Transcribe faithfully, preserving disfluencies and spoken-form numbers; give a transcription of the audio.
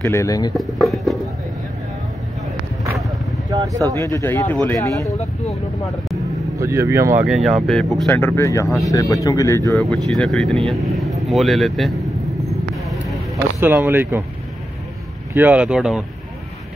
के ले लेंगे। सब्जियां जो चाहिए थी वो ले ली हैं। तो जी अभी हम आ गए हैं यहाँ पे बुक सेंटर पे। यहाँ से बच्चों के लिए जो है कुछ चीज़ें ख़रीदनी है, वो ले लेते हैं। अस्सलाम वालेकुम, क्या हाल है ਤੁਹਾਡਾ? ਹੁਣ?